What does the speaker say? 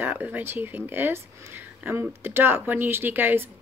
That with my two fingers. And the dark one usually goes